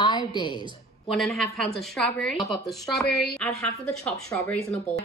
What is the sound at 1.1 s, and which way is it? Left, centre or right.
A woman's voice, centre.